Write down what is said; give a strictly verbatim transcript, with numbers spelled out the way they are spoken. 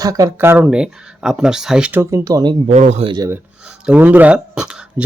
থাকার কারণে আপনার সাইজটাও কিন্তু অনেক বড় হয়ে যাবে। তো বন্ধুরা।